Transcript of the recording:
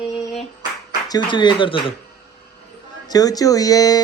चिव चिव ये करतो तो, चिव चिव ये.